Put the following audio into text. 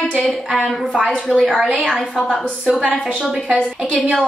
I did revise really early, and I felt that was so beneficial because it gave me a lot